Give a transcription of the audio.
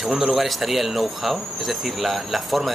Segundo lugar estaría el know-how, es decir, la forma.